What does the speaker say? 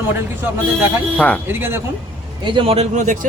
Model কিছু আপনাদের দেখাই। হ্যাঁ। এদিকে দেখুন, এই যে মডেলগুলো দেখছেন।